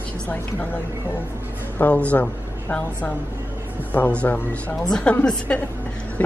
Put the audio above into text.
Which is like a local Balzam. Balzam. Balzams. Balzams.